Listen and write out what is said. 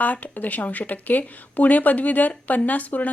8% Pune पदवीधर 50.